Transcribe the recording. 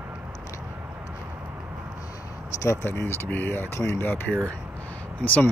Stuff that needs to be cleaned up here. And some